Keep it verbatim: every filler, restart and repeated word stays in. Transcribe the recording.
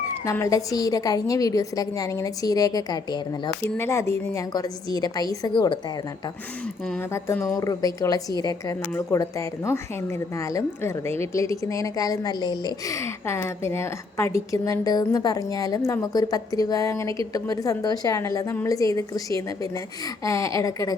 നമ്മളുടെ ചീര കഴിഞ്ഞ വീഡിയോസിലൊക്കെ ഞാനിങ്ങനെ ചീരയൊക്കെ കാട്ടിയായിരുന്നല്ലോ. അപ്പോൾ ഇന്നലെ അതിൽ നിന്ന് ഞാൻ കുറച്ച് ചീര പൈസക്ക് കൊടുത്തായിരുന്നു കേട്ടോ. പത്ത് നൂറ് രൂപയ്ക്കുള്ള ചീരയൊക്കെ നമ്മൾ കൊടുത്തായിരുന്നു. എന്നിരുന്നാലും വെറുതെ വീട്ടിലിരിക്കുന്നതിനേക്കാളും നല്ലതല്ലേ. പിന്നെ പഠിക്കുന്നുണ്ട് എന്ന് പറഞ്ഞാലും നമുക്കൊരു പത്ത് രൂപ അങ്ങനെ കിട്ടുമ്പോൾ ഒരു സന്തോഷമാണല്ലോ നമ്മൾ ചെയ്ത കൃഷിയിൽ നിന്ന്. പിന്നെ ഇടയ്ക്കിടയ്ക്ക്.